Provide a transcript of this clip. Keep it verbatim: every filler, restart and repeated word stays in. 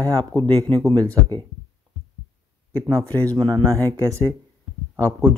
है आपको देखने को मिल सके, कितना फ्रेज बनाना है, कैसे आपको।